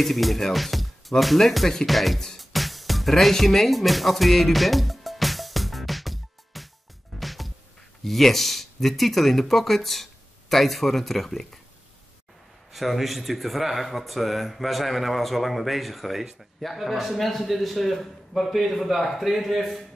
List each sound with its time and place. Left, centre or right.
0.0 s speech: centre
2.2 s music: centre
8.0 s speech: centre
12.7 s speech: centre